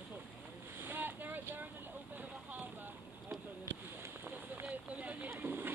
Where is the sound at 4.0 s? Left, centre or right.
Right.